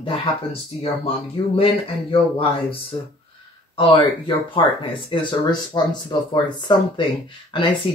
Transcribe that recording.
That happens to your mom. You men and your wives or your partners is responsible for something. And I see.